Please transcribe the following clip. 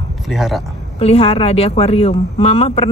Pelihara. Pelihara di akuarium. Mama pernah.